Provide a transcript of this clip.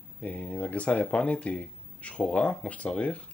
הגרסה היפנית היא שחורה, כמו שצריך.